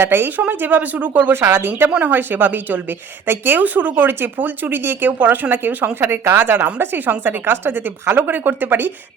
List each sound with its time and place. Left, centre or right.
0.0 s speech: right